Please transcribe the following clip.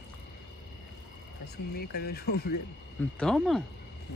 Parece um meio caminhão de bombeiro. Então, mano.